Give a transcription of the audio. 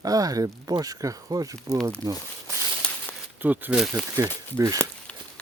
А грибочка хоч би одну. Тут, видите, таке більш.